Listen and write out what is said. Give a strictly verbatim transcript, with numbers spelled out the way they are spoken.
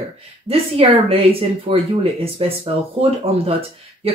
This year lezing voor jullie is best wel goed, omdat je.